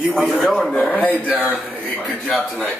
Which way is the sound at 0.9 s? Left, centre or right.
Left.